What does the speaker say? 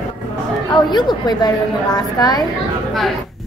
Oh, you look way better than the last guy.